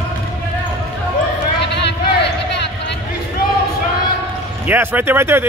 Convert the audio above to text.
Yes, right there, right there.